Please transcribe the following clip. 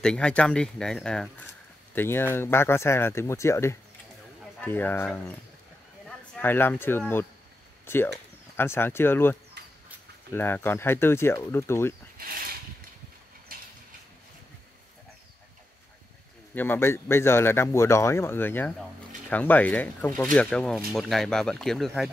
Tính 200 đi, đấy là tính ba con xe là tính 1 triệu đi. Thì 25 trừ 1 triệu ăn sáng trưa luôn là còn 24 triệu đút túi. Nhưng mà bây giờ là đang mùa đói mọi người nhá. Tháng 7 đấy, không có việc đâu mà một ngày bà vẫn kiếm được 24.